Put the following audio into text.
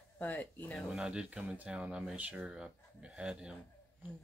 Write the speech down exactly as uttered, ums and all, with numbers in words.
But, you know. And when I did come in town, I made sure I had him.